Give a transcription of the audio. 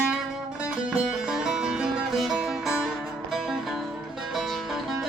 (no speech)